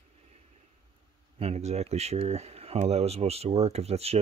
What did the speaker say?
Not exactly sure how that was supposed to work, if that's